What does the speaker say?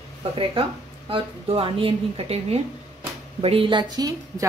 बकरे का, और 2 अनियन ही कटे हुए हैं, बड़ी इलायची।